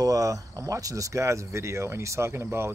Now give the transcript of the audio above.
I'm watching this guy's video and he's talking about